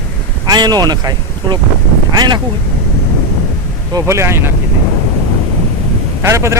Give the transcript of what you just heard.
અહીંયા ન નખાય, થોડોક અહીંયા નાખવું હોય તો ભલે અહીંયા નાખી દે. તારે પધરા.